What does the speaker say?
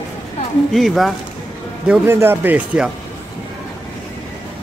Iva? Devo prendere la bestia.